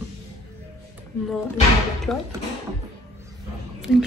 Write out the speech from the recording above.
Nå er jeg klar.